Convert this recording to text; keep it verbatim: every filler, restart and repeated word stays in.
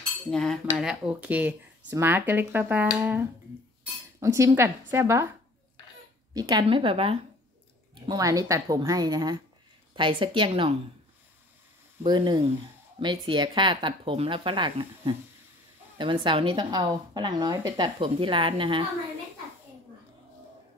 นะฮะมาแล้วโอเค Smakelijk papa ลองชิมกันแซ่บบ่ พี่กันไหมป้าป้า เมื่อวานนี้ตัดผมให้นะฮะ ไถสะเกียงหน่อง เบอร์หนึ่ง ไม่เสียค่าตัดผมแล้วฝรั่งอะ แต่วันเสาร์นี้ต้องเอาฝรั่งน้อยไปตัดผมที่ร้านนะฮะ ทำไมไม่ตัดเองล่ะ?